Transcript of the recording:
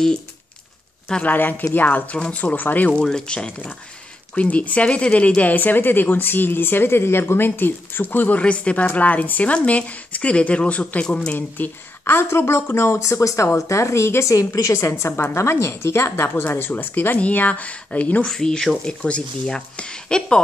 Parlare anche di altro, non solo fare haul, eccetera. Quindi se avete delle idee, se avete dei consigli, se avete degli argomenti su cui vorreste parlare insieme a me, scrivetelo sotto ai commenti. Altro block notes, questa volta a righe, semplice, senza banda magnetica, da posare sulla scrivania, in ufficio e così via. E poi